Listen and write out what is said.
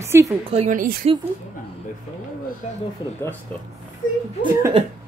Seafood. Chloe, you want to eat seafood? Hold on, Big Flo. Why you gotta go for the gusto? Seafood.